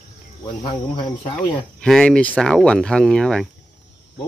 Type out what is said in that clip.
Hoành thân cũng 26 nha. 26 hoành thân nha các bạn.